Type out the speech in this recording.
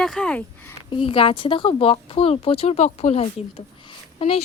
দেখায় এই গাছে দেখো বকফুল, প্রচুর বকফুল হয় কিন্তু, মানে।